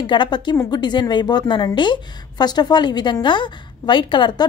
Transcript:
గడపకి ముగ్గు design వేయబోతున్నానండి. First of all ఈ విధంగా వైట్ కలర్తో